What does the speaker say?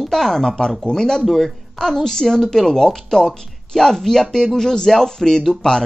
A arma para o comendador, anunciando pelo walkie-talkie que havia pego José Alfredo para